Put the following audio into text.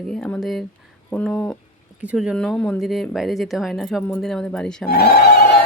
আমাদের কোনো কিছুর জন্য মন্দিরে বাইরে যেতে হয় না, সব মন্দির আমাদের বাড়ির সামনে।